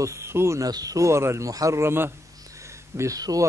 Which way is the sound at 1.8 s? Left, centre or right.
Right.